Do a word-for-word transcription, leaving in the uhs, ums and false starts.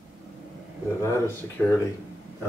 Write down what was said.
Either that or security.